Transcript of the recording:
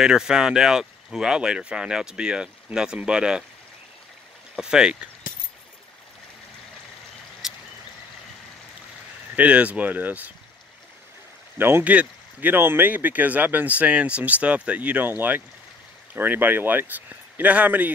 Later found out, who I later found out to be a nothing but a fake. It is what it is. Don't get on me because I've been saying some stuff that you don't like or anybody likes. You know how many